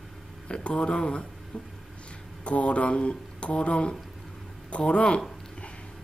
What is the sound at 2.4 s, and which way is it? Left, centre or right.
Speech, left.